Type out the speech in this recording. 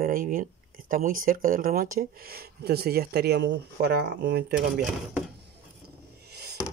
Ver ahí bien, está muy cerca del remache, entonces ya estaríamos para momento de cambiarlo.